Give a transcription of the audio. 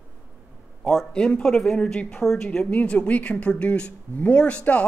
Our input of energy per G, it means that we can produce more stuff.